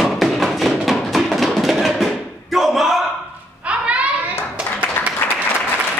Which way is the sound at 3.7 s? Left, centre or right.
Centre.